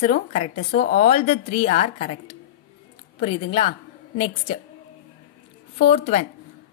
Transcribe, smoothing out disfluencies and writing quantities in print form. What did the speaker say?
Correct. So all the three are correct. புரியுதுங்களா? Next fourth one.